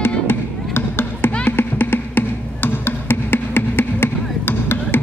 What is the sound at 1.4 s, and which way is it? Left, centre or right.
Music, left.